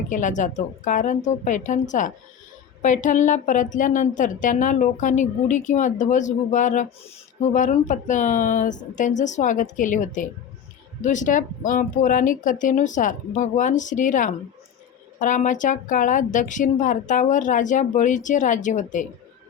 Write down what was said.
केला जातो, कारण तो पैठणला परतल्यानंतर त्यांना लोकांनी गुढी किंवा ध्वज उभारून त्यांचं स्वागत केले होते. दुसऱ्या पौराणिक कथेनुसार भगवान श्रीरामाच्या काळात दक्षिण भारतावर राजा बळीचे राज्य होते.